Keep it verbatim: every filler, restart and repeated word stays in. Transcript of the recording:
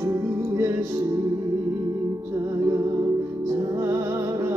주의 십자가.